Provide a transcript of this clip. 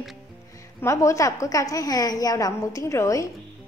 Mỗi buổi tập của Cao Thái Hà dao động 1 tiếng rưỡi.